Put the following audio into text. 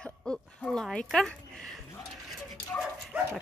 Лайка. Так,